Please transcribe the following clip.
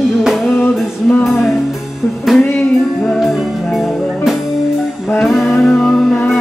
The world is mine for free, but my love, mine, oh mine.